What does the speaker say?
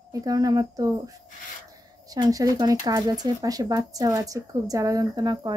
এই কারণে আমার তো সাংসারিক অনেক কাজ আছে, পাশে বাচ্চাও আছে, খুব জ্বালা যন্ত্রণা করে।